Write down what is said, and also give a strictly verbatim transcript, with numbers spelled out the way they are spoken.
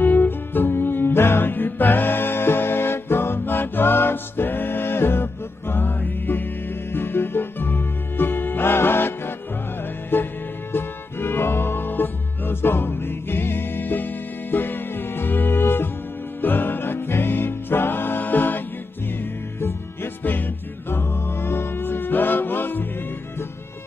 Now you're back on my doorstep a-crying, like I cried through all those lonely years. But I can't dry your tears. It's been too long since love was here.